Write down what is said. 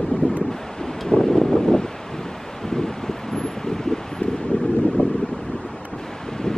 (no speech)